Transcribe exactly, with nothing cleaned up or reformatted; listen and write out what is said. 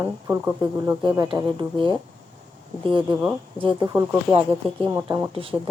ফুলকপিগুলোকে ব্যাটারে ডুবিয়ে দিয়ে দেব। যেহেতু ফুলকপি আগে থেকেই মোটামুটি সেদ্ধ।